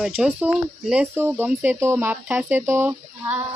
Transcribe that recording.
હવે જોશું, લેશું, ગમશે તો, માપ થશે તો. હા.